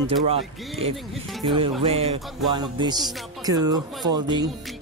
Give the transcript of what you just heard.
The rock if you will wear one of these two folding.